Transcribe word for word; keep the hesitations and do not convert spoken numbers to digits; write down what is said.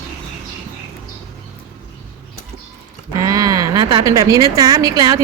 อ่าหน้าตาเป็นแบบนี้นะจ๊ะ mix แล้ว